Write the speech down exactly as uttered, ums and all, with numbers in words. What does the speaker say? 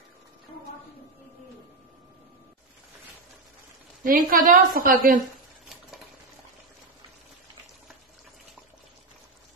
Ninkado saka gin.